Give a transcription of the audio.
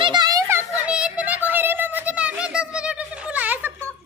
Guys, आप सुनिए, इतने कोहरे में मुझे मैम ने 10 बजे ट्यूशन बुलाया सबको।